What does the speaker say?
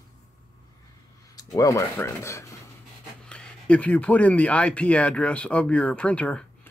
Well, my friends, if you put in the IP address of your printer,